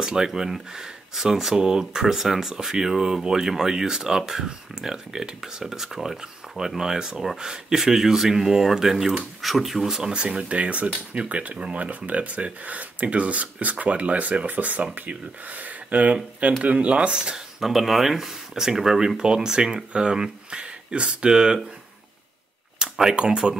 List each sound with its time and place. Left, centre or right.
0.0 s speech: centre
9.8 s speech: centre
10.2 s speech: right
15.9 s speech: right
17.6 s speech: centre
22.8 s a sound: right
23.4 s speech: centre